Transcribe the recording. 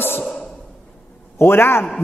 Orar.